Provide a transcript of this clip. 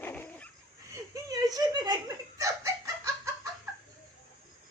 ಯಶನ್.